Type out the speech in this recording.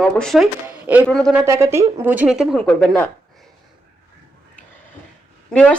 অবশ্যই এই প্রণোদনার টাকাটি বুঝে নিতে ভুল করবেন না। ভিউয়ার্স।